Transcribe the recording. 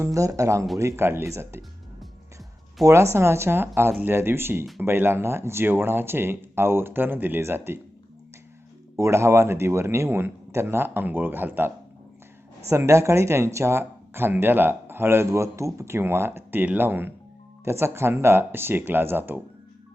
सुंदर रांगोळी काढली जाते. पोळा सणाच्या आदल्या दिवशी बैलांना जेवणाचे आवर्तन दिले जाते. ओढावा नदीवर नेऊन त्यांना अंघोळ घालतात. संध्याकाळी त्यांच्या खांद्याला हळद व तूप किंवा तेल लावून त्याचा खांदा शेकला जातो.